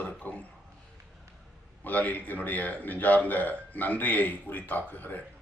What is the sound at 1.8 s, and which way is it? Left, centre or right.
A man's voice, left.